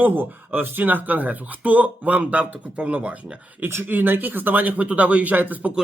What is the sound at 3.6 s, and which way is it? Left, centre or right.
A man's voice, right.